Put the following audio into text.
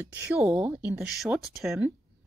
Cure in the short term.